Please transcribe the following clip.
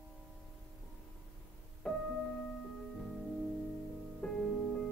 (no speech)